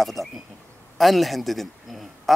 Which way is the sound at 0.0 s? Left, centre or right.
Centre.